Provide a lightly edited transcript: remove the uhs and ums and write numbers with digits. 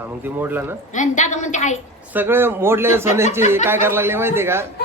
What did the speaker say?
मग ते मोडला ना. आणि दादा म्हणते आहे. सगळे मोडलेले सोन्याचे काय करायला लागले माहितीये का?